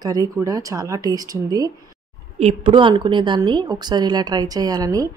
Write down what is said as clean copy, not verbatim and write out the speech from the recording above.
Curry కూడా చాలా taste ఉంది. ఎప్పుడూ అనుకునేదాన్ని ఒకసారి ఇలా ట్రై చేయాలని.